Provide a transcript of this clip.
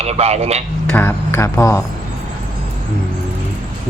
บ๊ายบายแล้วนะ ครับครับพ่อ อืม